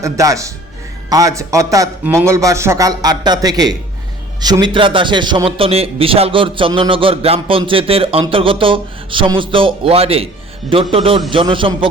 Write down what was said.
দাস। আজ অর্থাৎ মঙ্গলবার সকাল 8টা থেকে সুমিত্রা দাসের সমর্থনে বিশালগড় চন্দ্রনগর গ্রাম পঞ্চায়েতের অন্তর্গত সমস্ত ওয়ার্ডে ডোর টু ডোর জনসম্পর্ক।